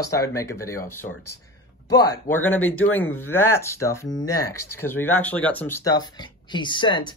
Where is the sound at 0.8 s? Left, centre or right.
Left.